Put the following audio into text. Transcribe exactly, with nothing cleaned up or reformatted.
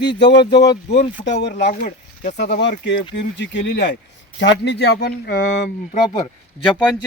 ती जवळजवळ दोन फुटावर लागवड या सदाबहार के पेरूची केलेली आहे. छाटणीची आपण प्रॉपर जपानचे.